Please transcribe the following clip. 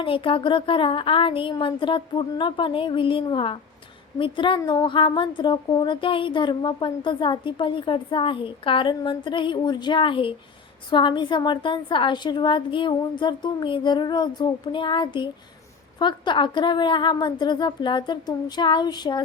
एकाग्र करा आणि मंत्रात पूर्णपणे विलीन व्हा. मित्रांनो, हा मंत्र कोणत्याही धर्म, पंथ, जातीपलीकडचा आहे, कारण मंत्र ही ऊर्जा आहे. स्वामी समर्थांचा आशीर्वाद घेऊन जर तुम्ही दररोज झोपण्याआधी फक्त 11 वेळा हा मंत्र जपला तर तुमच्या आयुष्यात.